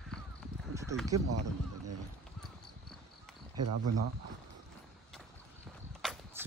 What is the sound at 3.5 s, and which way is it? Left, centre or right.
Speech, right.